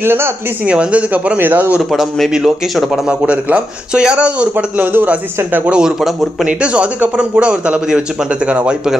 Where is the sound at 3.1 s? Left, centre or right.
Right.